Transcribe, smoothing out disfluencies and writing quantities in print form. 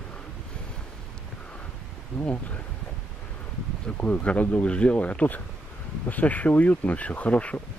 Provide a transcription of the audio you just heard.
Ну вот, такой городок сделали. А тут достаточно уютно все, хорошо.